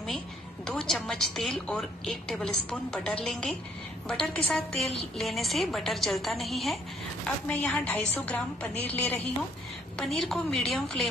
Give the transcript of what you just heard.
में 2 चम्मच तेल और 1 टेबलस्पून बटर लेंगे। बटर के साथ तेल लेने से बटर जलता नहीं है। अब मैं यहाँ 250 ग्राम पनीर ले रही हूँ। पनीर को मीडियम फ्लेम।